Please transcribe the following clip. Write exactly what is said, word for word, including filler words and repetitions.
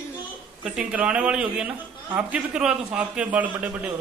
Cutting करवाने वाली होगी ना, आपकी भी करवा दूं? आपके बाल बड़े बड़े हो।